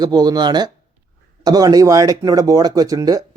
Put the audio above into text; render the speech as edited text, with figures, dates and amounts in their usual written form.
പോകുന്നതാണ്. അപ്പോൾ കണ്ടോ, ഈ വയഡക്റ്റിന് ഇവിടെ ബോർഡൊക്കെ വെച്ചിട്ടുണ്ട്.